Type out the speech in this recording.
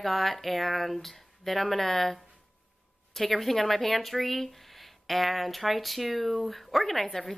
Got, and then I'm gonna take everything out of my pantry and try to organize everything.